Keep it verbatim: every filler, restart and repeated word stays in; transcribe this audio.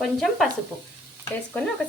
కొంచెం పసుపు వేసుకొని ఒక.